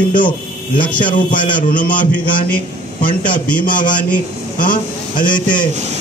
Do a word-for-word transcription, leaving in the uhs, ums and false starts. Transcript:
లక్ష రూపాయల రుణమాఫీ కానీ, పంట బీమా కానీ, అదైతే.